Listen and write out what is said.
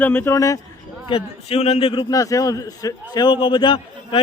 મિત્રોને કે શિવનંદી ગ્રુપના સેવકો બધા કઈ.